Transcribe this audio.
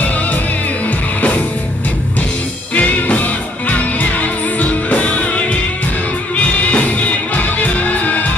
И вот опять с утра никто мне не понять.